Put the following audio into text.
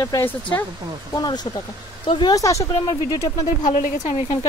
Price হচ্ছে 1500 টাকা। তো ভিউয়ার্স, আশা করি আমার ভিডিওটি আপনাদের ভালো লেগেছে। আমি এখানকার